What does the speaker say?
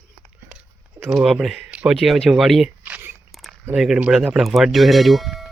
તો આપણે પહોંચી આવ્યા છીએ વાડીએ અને બધા આપણા વાટ જોઈ રહ્યા જુઓ.